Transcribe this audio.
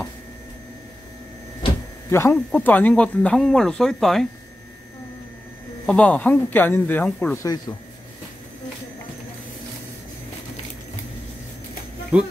이거 한국 것도 아닌 것 같은데 한국말로 써있다. 봐봐, 한국 게 아닌데 한국 걸로 써있어.